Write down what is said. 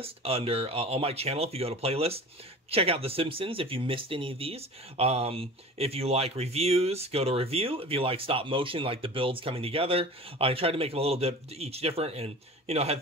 Under on my channel, if you go to playlist, check out The Simpsons if you missed any of these. If you like reviews, go to review. If you like stop motion, like the builds coming together, I try to make them a little each different, and you know, have